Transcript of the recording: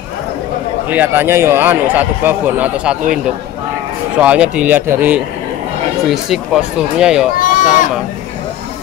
Kelihatannya yo anu satu babon atau satu induk. Soalnya dilihat dari fisik posturnya yo sama.